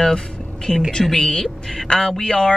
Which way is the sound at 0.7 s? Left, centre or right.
Centre.